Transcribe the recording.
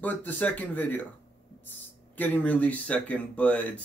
But the second video, it's getting released second, but it's